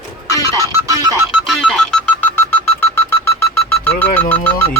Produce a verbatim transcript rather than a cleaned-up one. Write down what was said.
돌발, 돌발, 돌발. 돌발 놓으면.